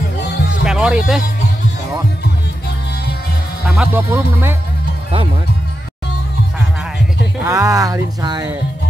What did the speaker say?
Spelori teh. Pelor. Tamat 20 nembe. Tamat. Sarai. Ah, lain sae.